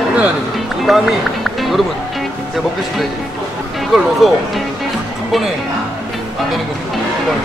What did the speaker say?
장난 아니에요. 이 땀이 여러분 제가 먹겠습니다. 이제 이걸 넣어서 한 번에 안 되는군요. 한 번에.